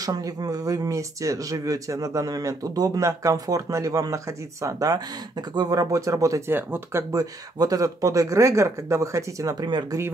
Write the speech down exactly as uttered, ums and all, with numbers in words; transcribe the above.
Ли вы вместе живете на данный момент, удобно, комфортно ли вам находиться, да, на какой вы работе работаете. Вот как бы вот этот подэгрегор, когда вы хотите, например, гривну,